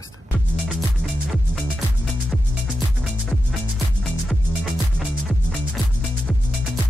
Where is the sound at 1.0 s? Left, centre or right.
Centre.